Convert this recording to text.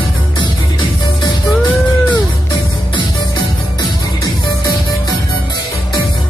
(no speech)